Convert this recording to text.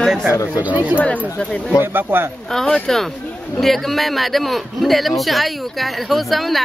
A hoton da ga mai madamu mu da lamshin ayyuka Hausa muna.